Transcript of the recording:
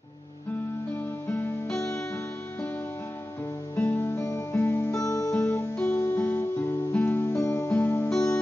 (no speech)